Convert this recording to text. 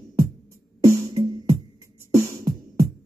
(no speech)